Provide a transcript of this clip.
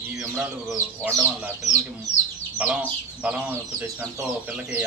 ఈ విమరాలు వాడడం వల్ల పిల్లలకి బలం కొద్దిగా స్ట్రెంత్ పిల్లలకి.